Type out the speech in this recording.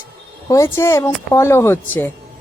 হয়েছে এবং ফলও হচ্ছে।